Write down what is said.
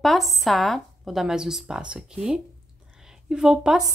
Passar, vou dar mais um espaço aqui, e vou passar.